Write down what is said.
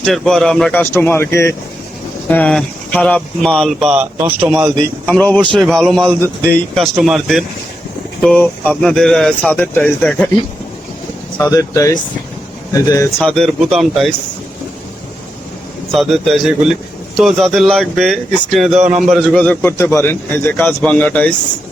এরপর আমরা কাস্টমারকে খারাপ মাল বা নষ্ট মাল দিই, আমরা অবশ্যই ভালো মাল দিই কাস্টমারদের। তো আপনাদের ছাদের টাইলস দেখাই। ছাদের টাইলস, এই যে ছাদের বুতাম টাইলস, ছাদের টাইলস এগুলি। তো যাদের লাগবে স্ক্রিনে দেওয়া নাম্বারে যোগাযোগ করতে পারেন। এই যে কাঁচ ভাঙ্গা টাইলস।